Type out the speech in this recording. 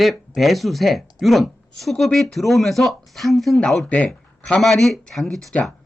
매수세 이런 수급이 들어오면서 상승 나올 때 가만히 장기 투자.